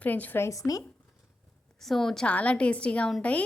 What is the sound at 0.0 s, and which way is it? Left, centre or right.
Speech, left.